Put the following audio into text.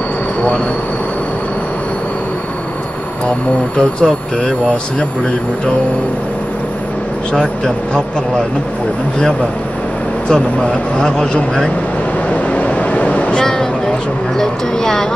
Qua này họ mù trâu cho kế và sinh nhật bùi mù trâu sa kèm thóc các lại nó bùi nó hiếp à cho nó mà á họ dùng hàng. Lời tôi.